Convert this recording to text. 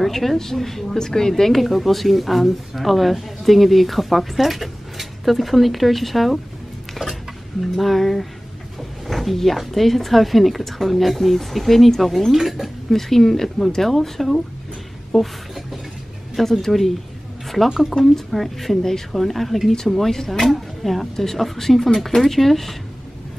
Kleurtjes. Dat kun je denk ik ook wel zien aan alle dingen die ik gepakt heb. Dat ik van die kleurtjes hou. Maar ja, deze trui vind ik het gewoon net niet. Ik weet niet waarom. Misschien het model of zo. Of dat het door die vlakken komt. Maar ik vind deze gewoon eigenlijk niet zo mooi staan. Ja, dus afgezien van de kleurtjes.